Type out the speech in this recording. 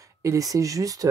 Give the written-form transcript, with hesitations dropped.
Et laisser juste